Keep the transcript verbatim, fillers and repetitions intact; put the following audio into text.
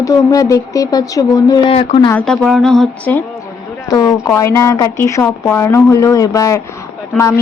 তোমরা দেখতেই পাচ্ছ বন্ধুরা, এখন আলতা পরানো হচ্ছে। তো গয়না গাটি সব পরানো হলো, এবার মামি।